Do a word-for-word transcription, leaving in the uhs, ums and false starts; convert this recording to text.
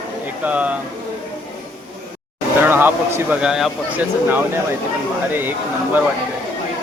एका मित्रांनो, हा पक्षी बघा. या पक्ष्याचं नाव नाही माहिती, पण भारी एक नंबर वाटतंय.